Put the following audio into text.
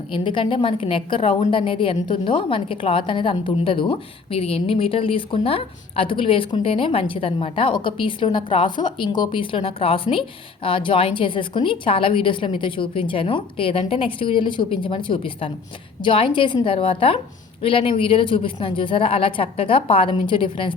ఎందుకంటే మనకి neck round అనేది ఎంత ఉందో మనకి క్లాత్ అనేది అంత ఉండదు. మీరు ఎన్ని మీటర్లు తీసుకున్నా అతుకులు వేసుకుంటేనే మంచిదన్నమాట. ఒక పీస్లో ఉన్న క్రాసు ఇంకో పీస్లో ఉన్న క్రాస్ని జాయిన్ చేసేసుకుని చాలా వీడియోస్లో మీతో చూపించాను, లేదంటే నెక్స్ట్ వీడియోలో చూపించమని చూపిస్తాను. జాయిన్ చేసిన తర్వాత ఇలా నేను వీడియోలో చూపిస్తున్నాను చూసారా, అలా చక్కగా పాదమించు డిఫరెన్స్.